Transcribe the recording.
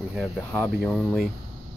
We have the hobby only.